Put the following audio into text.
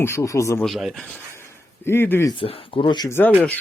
Що заважає. І дивіться, коротше, взяв я.